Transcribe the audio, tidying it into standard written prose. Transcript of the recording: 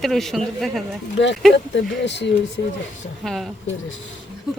সুন্দর দেখা যায়। ব্যাগটাতে বেশি হয়েছে। হ্যাঁ। ফ্রেশ।